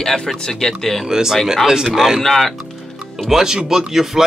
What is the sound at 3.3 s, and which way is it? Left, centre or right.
Speech, right.